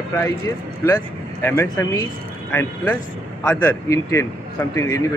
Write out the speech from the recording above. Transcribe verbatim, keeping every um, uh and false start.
Enterprises plus M S M Es and plus other intent, something anybody.